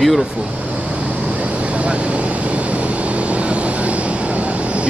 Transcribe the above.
Beautiful.